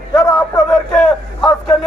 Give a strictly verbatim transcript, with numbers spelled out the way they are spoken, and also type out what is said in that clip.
যারা আপনাদেরকে আজকে।